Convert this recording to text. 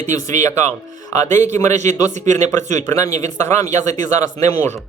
В свій аккаунт. А деякі мережі до сих пір не працюють. Принаймні в Instagram я зайти зараз не можу.